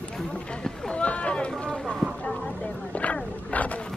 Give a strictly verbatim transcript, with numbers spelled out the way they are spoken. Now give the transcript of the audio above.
怖い。